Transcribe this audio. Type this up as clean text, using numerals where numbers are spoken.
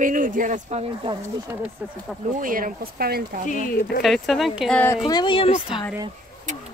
Minuti era spaventato, invece adesso si fa. Lui era un po' spaventato. Sì, Accarezzato anche lei. Come vogliamo fare?